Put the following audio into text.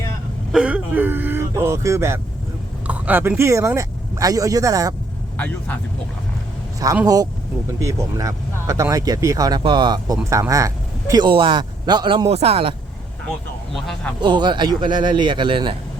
โอ้คือแบบเป็นพี่มั้งเนี่ยอายุเท่าไหร่ครับ อายุ 36 แล้วค่ะ 36โอ้เป็นพี่ผมนะครับ ก็ต้องให้เกียรติพี่เขานะเพราะผม35พี่โอวาแล้วโมซ่าล่ะ โมซ่า3 โอ้ก็อายุก็ไล่เลี่ยกันเลยเนี่ย